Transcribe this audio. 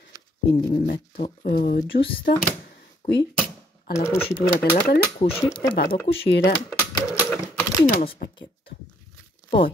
Quindi mi metto giusta qui alla cucitura della tagliacuci e vado a cucire fino allo specchietto. Poi.